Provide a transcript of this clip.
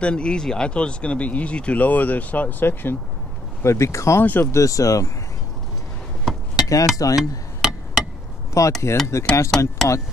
Than easy. I thought it's going to be easy to lower the section, but because of this cast iron pot here, the cast iron pot.